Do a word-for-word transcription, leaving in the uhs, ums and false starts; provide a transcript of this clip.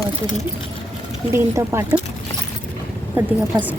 అవుతుంది. దీంతో పాటు కొద్దిగా పసుపు.